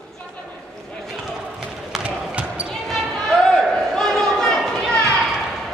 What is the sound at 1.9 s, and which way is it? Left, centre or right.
Basketball bounce, centre.